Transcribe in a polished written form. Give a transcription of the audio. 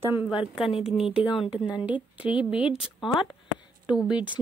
మొత్తం వర్క్ అనేది నీట్గా ఉంటుందండి. 3 beads are 2 beads.